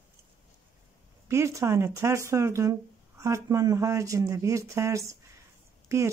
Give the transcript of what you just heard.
Bir tane ters ördüm. Artmanın haricinde bir ters, 1.